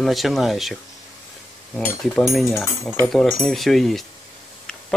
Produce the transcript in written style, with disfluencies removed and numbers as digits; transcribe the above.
Начинающих, вот, типа меня, у которых не все есть.